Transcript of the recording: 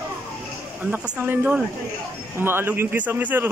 Ang lakas ng lindol. Umaalog yung kisame, sir.